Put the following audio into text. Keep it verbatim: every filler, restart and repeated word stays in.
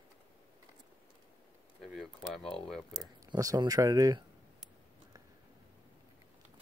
Maybe you'll climb all the way up there. That's what I'm gonna try to do.